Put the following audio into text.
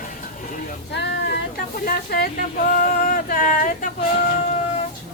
자, 에따코 라사 에따코. 자, 에따코.